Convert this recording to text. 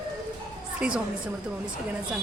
श्री स्वामी समर्थ माऊली सगळ्यांना चांगलं.